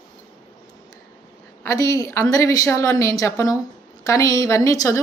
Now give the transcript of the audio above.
అది అందరి విషయాల్లో అని నేను చెప్పను, కానీ ఇవన్నీ చదువు.